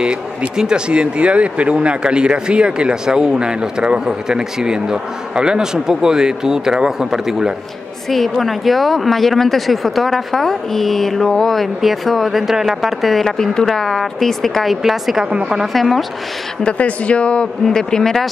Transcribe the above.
Distintas identidades, pero una caligrafía que las aúna en los trabajos que están exhibiendo. Háblanos un poco de tu trabajo en particular. Sí, bueno, yo mayormente soy fotógrafa y luego empiezo dentro de la parte de la pintura artística y plástica como conocemos. Entonces yo de primeras